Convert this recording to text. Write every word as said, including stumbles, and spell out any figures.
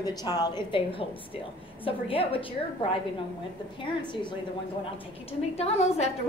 The child if they hold still. So forget what you're bribing them with. The parent's usually the one going, "I'll take you to McDonald's after.